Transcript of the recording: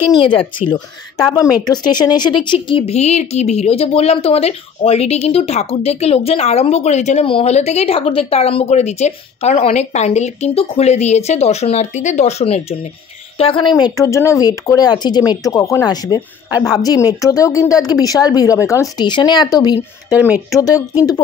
নিয়ে যাচ্ছিল। তারপর মেট্রো স্টেশনে এসে দেখছি কি ভিড়, কি ভিড়। ওই যে বললাম তোমাদের, অলরেডি কিন্তু ঠাকুর দেখতে লোকজন আরম্ভ করে দিচ্ছে, মানে মহলে থেকেই ঠাকুর দেখতে আরম্ভ করে দিচ্ছে, কারণ অনেক প্যান্ডেল কিন্তু খুলে দিয়েছে দর্শনার্থীদের দর্শনের জন্যে। তো এখন এই মেট্রোর জন্য ওয়েট করে আছি যে মেট্রো কখন আসবে। আর ভাবছি মেট্রোতেও কিন্তু আজকে বিশাল ভিড় হবে, কারণ স্টেশনে এত ভিড়, তাহলে মেট্রোতেও কিন্তু।